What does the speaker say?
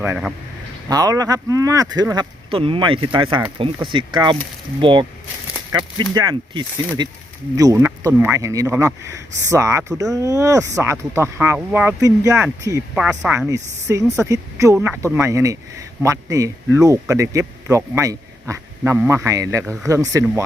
อะไรนะครับ เอาละครับ มาถึงแล้วครับ ต้นไม้ที่ตายซาก ผมก็สิกล่าวบอกกับวิญญาณที่สิงสถิตอยู่ ณ ต้นไม้แห่งนี้นะครับเนาะ สาธุเด้อ สาธุ ถ้าหากว่าวิญญาณที่ป่าช้าแห่งนี้สิงสถิตอยู่ ณ ต้นไม้แห่งนี้ บัดนี้ลูกก็ได้เก็บดอกไม้นำมาให้ และก็เครื่องเซ่นไหว้